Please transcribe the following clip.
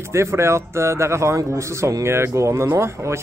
Viktig fordi at dere har en god sesong gående nå, og